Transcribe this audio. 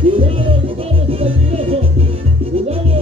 Cuidado, el toro es peligroso. Cuidado.